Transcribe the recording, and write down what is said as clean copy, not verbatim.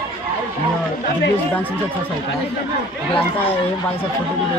నేను జూబ్లీహిల్స్ బ్రాంచ్ నుంచి వచ్చాను సార్. ఇక్కడ అంతా ఏం బాగా సార్, ఫుడ్.